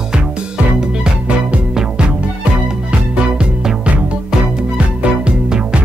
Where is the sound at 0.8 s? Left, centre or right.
Centre.